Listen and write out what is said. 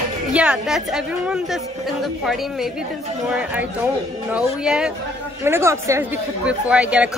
Yeah, that's everyone that's in the party. Maybe there's more. I don't know yet. I'm gonna go upstairs before I get a